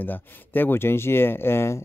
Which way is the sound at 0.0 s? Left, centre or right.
Left.